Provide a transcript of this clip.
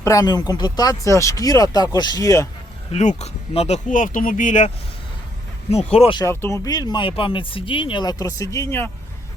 Преміум комплектація, шкіра, також є люк на даху автомобіля. Ну, хороший автомобіль, має пам'ять сидінь, електросидіння.